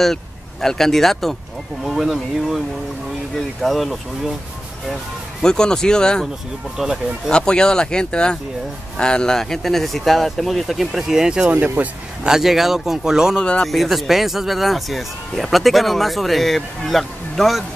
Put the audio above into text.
Al candidato. No, pues muy buen amigo y muy, muy dedicado a lo suyo. Muy conocido, ¿verdad? Muy conocido por toda la gente. Ha apoyado a la gente, ¿verdad? Así es. A la gente necesitada. Te hemos visto aquí en Presidencia, donde pues has llegado con colonos, ¿verdad? A pedir despensas, ¿verdad? Así es. Platícanos más sobre...